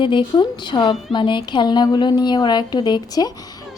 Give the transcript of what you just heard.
দেখুন সব মানে খেলনাগুলো নিয়ে ওরা একটু দেখছে।